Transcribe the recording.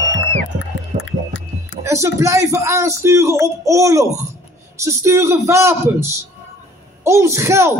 En ze blijven aansturen op oorlog. Ze sturen wapens. Ons geld.